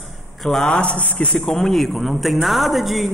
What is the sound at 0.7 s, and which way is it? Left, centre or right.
Speech, centre.